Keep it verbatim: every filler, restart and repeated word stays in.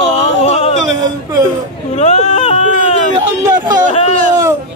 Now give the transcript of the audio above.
లేదు బ్రో. వంద రోజులు.